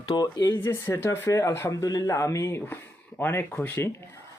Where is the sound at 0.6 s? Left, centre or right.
Left.